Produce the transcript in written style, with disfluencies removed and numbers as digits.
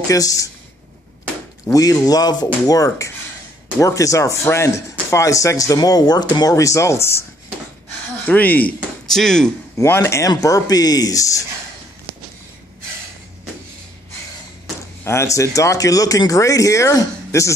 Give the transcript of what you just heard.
Focused. We love work. Work is our friend. 5 seconds. The more work, the more results. 3, 2, 1, and burpees. That's it, Doc. You're looking great here. This is